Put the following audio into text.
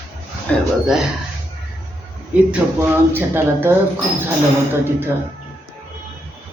हे बघा, इथं पण छताला तर खूप झालं होतं तिथं.